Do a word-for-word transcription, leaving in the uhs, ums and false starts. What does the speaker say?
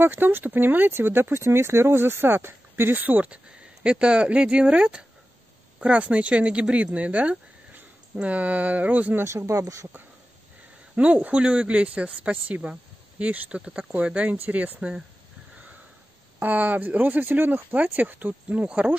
Факт в том, что, понимаете, вот, допустим, если роза сад, пересорт, это Lady in Red, красные чайно-гибридные, да, розы наших бабушек. Ну, Хулио Иглесиас, спасибо. Есть что-то такое, да, интересное. А розы в зеленых платьях тут, ну, хорошие.